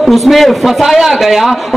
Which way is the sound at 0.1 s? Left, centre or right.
Centre.